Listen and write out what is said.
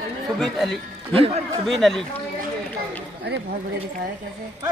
सुबीन अली। सुबीन अली। अरे बहुत बढ़िया दिखाया कैसे।